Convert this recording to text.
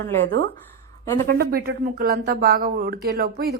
లేదు, ఎందుకంటే బీట్రూట్ ముక్కలంతా బాగా ఉడికేలోపు ఇది.